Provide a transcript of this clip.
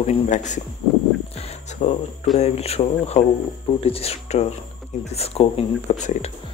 CoWIN vaccine. So today I will show how to register in this CoWIN website.